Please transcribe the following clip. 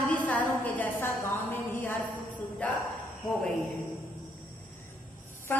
भी शहरों के जैसा गांव में भी हर सुख सुविधा हो गई है।